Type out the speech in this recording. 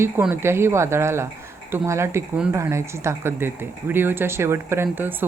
ही कोणत्याही वादळाला तुम्हाला टिकून राहण्याची ताकद देते. व्हिडिओच्या शेवटपर्यंत.